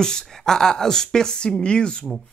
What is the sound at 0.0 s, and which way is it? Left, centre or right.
Speech, centre.